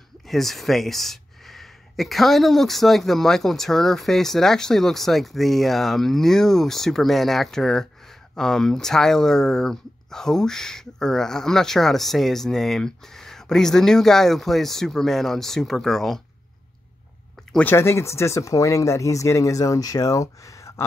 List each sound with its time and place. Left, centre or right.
0.3 s speech: centre
17.6 s speech: left